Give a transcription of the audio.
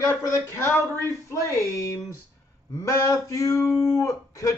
Got for the Calgary Flames, Matthew